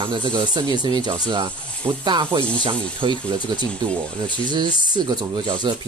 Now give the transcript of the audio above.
的这个圣殿身边角色啊，不大会影响你推图的这个进度哦。那其实四个种族角色平。